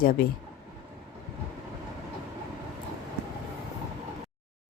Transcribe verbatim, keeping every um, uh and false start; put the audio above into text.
যাবে।